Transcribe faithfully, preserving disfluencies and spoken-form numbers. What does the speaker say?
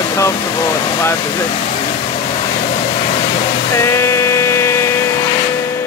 Comfortable with the five position. Hey.